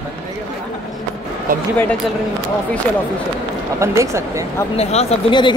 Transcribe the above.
PUBG battle चल रही है। ऑफिशियल ऑफिशियल अपन देख सकते हैं। अपने हाँ, सब दुनिया देख।